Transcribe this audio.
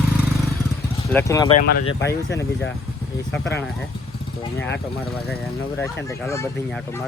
લખીમાભાઈ અમારા જે ભાઈઓ છે ને બીજા, એ સકરાણા છે, તો અહીંયા આટો મારવા જાય. નવરા છે ને તો હાલો બધી અહીંયા આટો મારવા.